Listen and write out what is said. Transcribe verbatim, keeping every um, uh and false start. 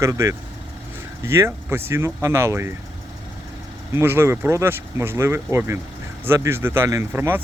Кредит. Є постійно аналоги. Можливий продаж, можливий обмін. За більш детальною інформацією.